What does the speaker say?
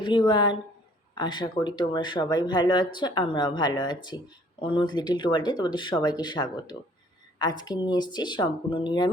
Everyone, আশা করি তোমরা সবাই ভালো আছো, আমরাও ভালো আছি। অনুজ লিটিল ওয়ার্ল্ডে তোমাদের সবাইকে স্বাগত। আজকে নিয়ে এসেছি সম্পূর্ণ নিরামিষ।